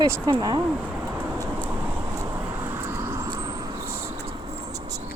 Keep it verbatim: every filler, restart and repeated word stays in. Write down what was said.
ಇಷ್ಟನಾ?